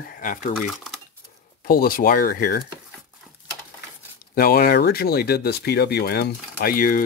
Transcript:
After we pull this wire here. Now, when I originally did this PWM, I used